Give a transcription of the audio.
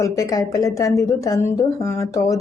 ಸ್ವಲ್ಪ ಕಾಯಿಪಲ್ಯ ತಂದಿದ್ದು, ತಂದು ತೊಳೆದು.